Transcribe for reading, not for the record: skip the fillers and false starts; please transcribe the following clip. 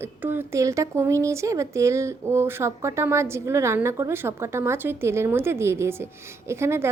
একটু তেলটা কমিয়ে নিয়েছে। এবার তেল ও সবকটা মাছ যেগুলো রান্না করবে সবকটা মাছ ওই তেলের মধ্যে দিয়ে দিয়েছে। এখানে।